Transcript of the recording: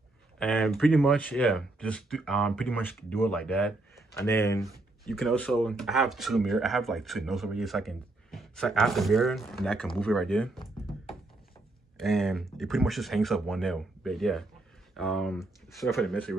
And pretty much, yeah, just pretty much do it like that. And then you can also, I have two mirror, I have like two nails over here, so I have the mirror and I can move it right there. And it pretty much just hangs up one nail. But yeah, sorry for the messy.